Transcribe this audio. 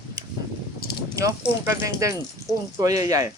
เนื้อกุ้งก็เด้งๆ กุ้งตัวใหญ่ๆ